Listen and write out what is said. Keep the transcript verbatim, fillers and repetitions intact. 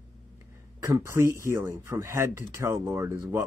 Complete healing from head to toe, Lord, is what